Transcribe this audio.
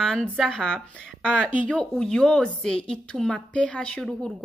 Hanze aha, iyo uyoze ituma pH y'uruhu.